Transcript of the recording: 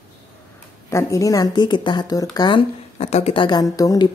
Dan ini nanti kita haturkan atau kita gantung di